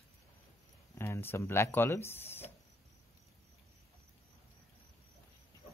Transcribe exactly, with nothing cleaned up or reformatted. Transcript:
And some black olives.